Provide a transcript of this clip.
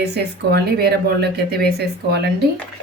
వేసేసుకోవాలి. వేరే బౌల్లోకి అయితే వేసేసుకోవాలండి.